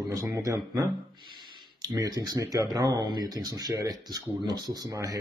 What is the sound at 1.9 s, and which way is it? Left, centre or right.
Speech, right.